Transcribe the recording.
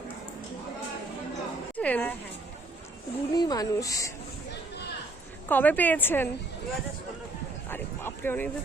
গুণী মানুষ। কবে পেয়েছেন? আরে বাপরে, অনেক।